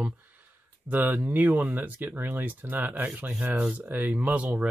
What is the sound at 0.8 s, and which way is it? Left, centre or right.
Speech, right.